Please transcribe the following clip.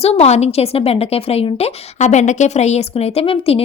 Morning చేసిన బెండకాయ fry ఉంటే ఆ బెండకాయ ఫ్రై చేసుకుని అయితే మేము తినే.